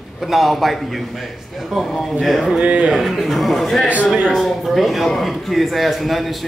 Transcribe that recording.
But nah, I'll bite to you. Come on, Yeah. Yeah. Beating other people's kids' ass for nothing and shit.